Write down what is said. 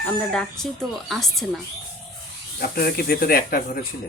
আমরা ডাকছি তো আসছে না। আপনারা কি ভেতরে একটা ঘরে ছিলেন?